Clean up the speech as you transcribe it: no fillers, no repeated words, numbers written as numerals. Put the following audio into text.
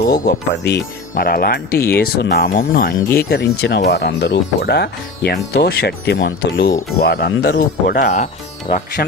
గొప్పది. మరి అలాంటి యేసు నామంను అంగీకరించిన వారందరూ కూడా ఎంతో శక్తిమంతులు. వారందరూ కూడా రక్షణ.